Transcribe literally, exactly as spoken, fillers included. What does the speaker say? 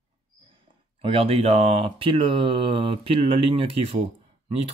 Regardez, il a pile, euh, pile la ligne qu'il faut. Ni